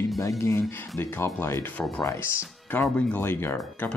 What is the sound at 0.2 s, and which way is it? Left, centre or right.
Speech, left.